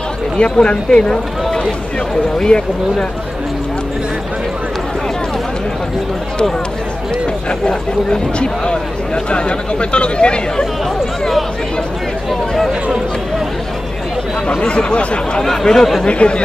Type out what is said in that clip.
Venía por antena, pero había como una... Un chip. Ya me compré todo lo que quería. También se puede hacer, pero tenés que tener.